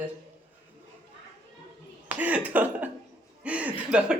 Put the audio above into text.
তো ব্যাপারটা।